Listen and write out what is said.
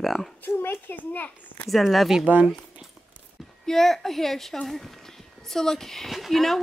Though. To make his nest. He's a lovey bun. You're here, show her. So look, you know.